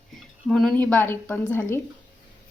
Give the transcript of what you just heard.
म्हणून ही बारीक पण झाली.